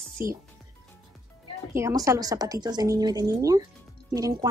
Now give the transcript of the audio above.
Llegamos a los zapatitos de niño y de niña. Miren.